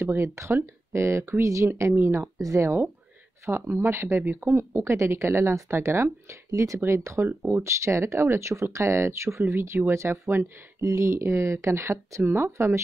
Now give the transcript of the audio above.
تبغي تدخل cuisine امينه zéro، فمرحبا بكم. وكذلك على الانستغرام اللي تبغي تدخل وتشترك اولا تشوف الفيديوهات عفوا اللي كنحط تما. فماشي.